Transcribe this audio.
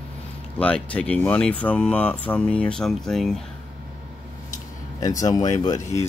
like taking money from me or something in some way, but